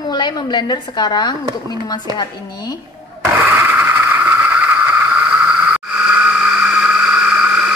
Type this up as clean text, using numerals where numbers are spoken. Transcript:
Mulai memblender sekarang untuk minuman sehat ini.